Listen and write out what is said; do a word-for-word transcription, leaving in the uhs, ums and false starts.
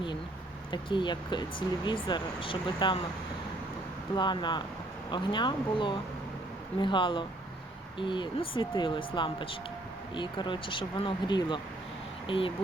Такий, як телевізор, щоб там пламя огня було, мігало і, ну, світилось лампочки. І, коротше, щоб воно гріло. І.